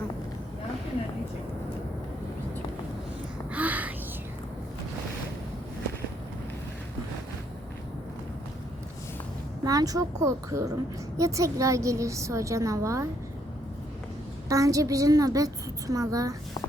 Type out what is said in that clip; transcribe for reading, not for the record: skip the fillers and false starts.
Ne yapıyorsun anneciğim? Ay. Ben çok korkuyorum. Ya tekrar gelirse o canavar? Bence biri nöbet tutmalı.